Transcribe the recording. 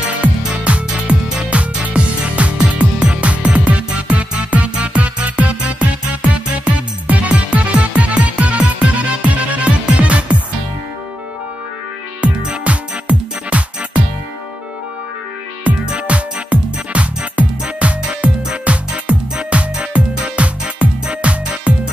(no speech)